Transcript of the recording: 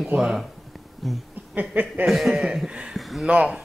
Quoi? Non.